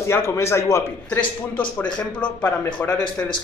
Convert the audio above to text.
Como es iWapi. 3 puntos, por ejemplo, para mejorar este.